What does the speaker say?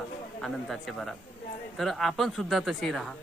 अनंताच्या भरात. तर आपण सुद्धा तसे राहा.